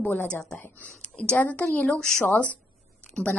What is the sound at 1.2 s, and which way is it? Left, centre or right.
Speech, left.